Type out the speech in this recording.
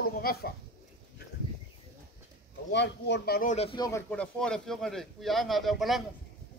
Lona gafa. Aua le tu o le Malo, le Afioga i le Toleafoa, le Afioga i le Tuiaana Aveaumalaga.